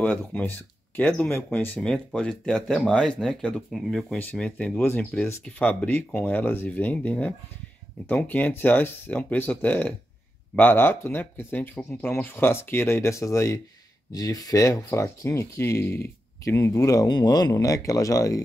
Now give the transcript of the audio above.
Que é do meu conhecimento, pode ter até mais, né? Que é do meu conhecimento, tem duas empresas que fabricam elas e vendem, né? Então R$ 500 é um preço até barato, né? Porque se a gente for comprar uma churrasqueira aí dessas aí de ferro fraquinha, que não dura um ano, né? Que ela já